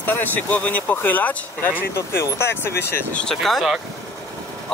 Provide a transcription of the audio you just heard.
Staraj się głowy nie pochylać, raczej do tyłu, tak jak sobie siedzisz. Czekaj. Tak.